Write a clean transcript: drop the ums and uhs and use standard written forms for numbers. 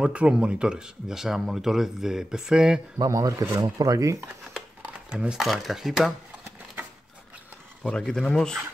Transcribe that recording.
Nuestros monitores, ya sean monitores de PC. Vamos a ver qué tenemos por aquí en esta cajita. Por aquí tenemos